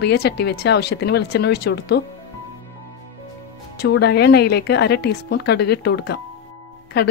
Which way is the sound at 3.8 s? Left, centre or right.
Left.